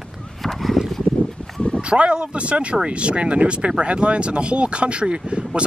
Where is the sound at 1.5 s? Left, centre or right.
Centre.